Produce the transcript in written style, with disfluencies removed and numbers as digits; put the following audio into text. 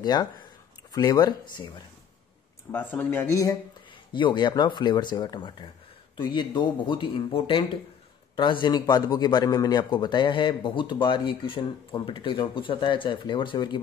गया flavour saver. बात समझ में आ गई है। ये हो गया अपना फ्लेवर सेवर टमाटर। तो ये दो बहुत ही इंपॉर्टेंट ट्रांसजेनिक पादपों के बारे में मैंने आपको बताया है। बहुत बार ये question competitive exam पूछा जाता है, चाहे फ्लेवर सेवर की।